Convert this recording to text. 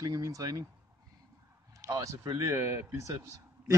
Af min træning. Og selvfølgelig biceps.